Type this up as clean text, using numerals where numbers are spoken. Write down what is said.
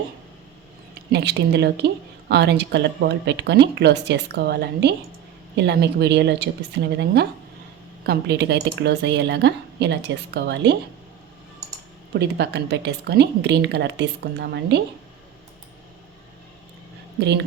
Next ఇందులోకి orange colour ball పెట్టుకొని close చేసుకోవాలండి. ఇలా మీకు వీడియోలో చూపిస్తున్న విధంగా కంప్లీట్గా అయితే క్లోజ్ అయ్యేలాగా ఇలా చేసుకోవాలి. ఇప్పుడు ఇది పక్కన పెట్టేసుకొని గ్రీన్ కలర్ తీసుకుందామండి. గ్రీన్.